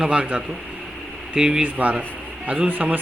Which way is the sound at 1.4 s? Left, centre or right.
Centre.